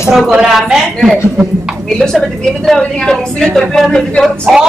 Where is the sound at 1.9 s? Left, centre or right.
Centre.